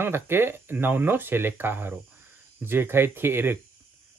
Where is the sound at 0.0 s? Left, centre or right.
Centre.